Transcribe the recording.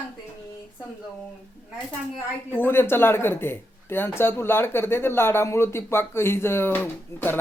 सांगते मी समजावून, नाही सांग ऐकलं. तू त्यांचा लाड करते, त्यांचा तू लाड करते, ते लाडामुळे ती पाक ही करा.